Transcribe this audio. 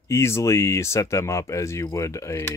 easily set them up as you would a